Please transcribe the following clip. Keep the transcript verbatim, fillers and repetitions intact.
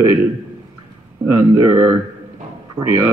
And there are pretty